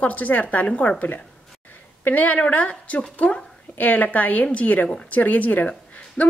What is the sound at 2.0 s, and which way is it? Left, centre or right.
A woman's voice, left.